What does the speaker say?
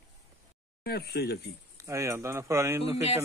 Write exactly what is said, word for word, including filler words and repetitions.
É vocês aqui. Aí, a dona Florinda não fica.